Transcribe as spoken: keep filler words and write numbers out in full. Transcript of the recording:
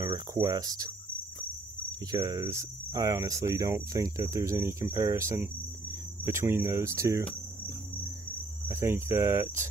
Request, because I honestly don't think that there's any comparison between those two. I think that.